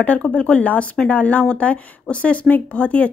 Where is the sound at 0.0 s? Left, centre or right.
Left.